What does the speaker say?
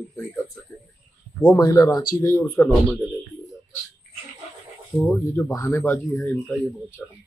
नहीं कर सकेंगे। वो महिला रांची गई और उसका नॉर्मल डिलीवरी हो जाता है। तो ये जो बहानेबाजी है इनका, ये बहुत चरम।